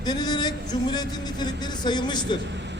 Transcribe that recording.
Denilerek Cumhuriyet'in nitelikleri sayılmıştır.